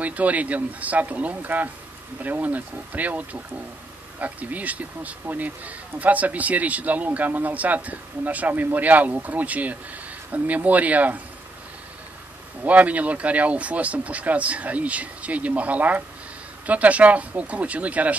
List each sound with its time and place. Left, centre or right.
0.0 s speech: right
12.6 s speech: right